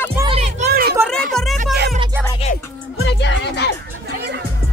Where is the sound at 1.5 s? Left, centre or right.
Right.